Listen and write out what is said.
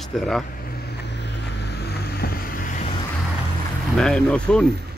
Αριστερά να ενωθούν.